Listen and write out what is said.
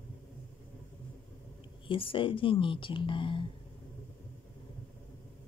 И соединительная.